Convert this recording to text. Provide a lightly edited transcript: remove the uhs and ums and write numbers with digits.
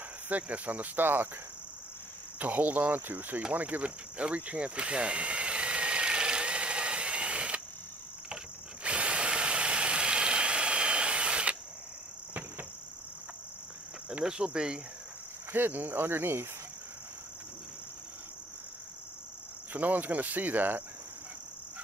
Thickness on the stock to hold on to, so you want to give it every chance you can. And this will be hidden underneath, so no one's going to see that.